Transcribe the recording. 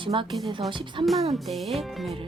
지마켓에서 13만원대에 구매를